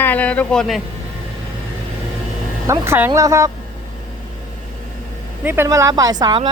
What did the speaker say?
ายๆเลยนะทุกคนนี่ น้ำแข็งแล้วครับ นี่เป็นเวลาบ่าย 3แล้ว